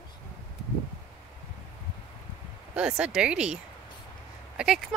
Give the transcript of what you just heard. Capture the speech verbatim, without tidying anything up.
Oh, it's so dirty. Okay, come on.